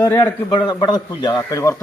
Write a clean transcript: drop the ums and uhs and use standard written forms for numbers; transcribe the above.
ഇടയ്ക്ക് ഇവിടെ നിൽക്കില്ല, കക്കടി പുറത്ത്.